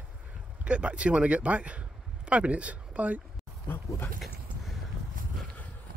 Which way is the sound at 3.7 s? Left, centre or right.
Left.